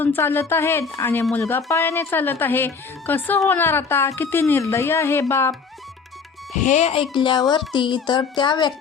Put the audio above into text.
चालत आहेत आणि मुलगा पायाने चालत आहे. कसं होणार आता? किती निर्दयी आहे बाप. हे ऐकल्यावरती तर त्या व्यक्ती.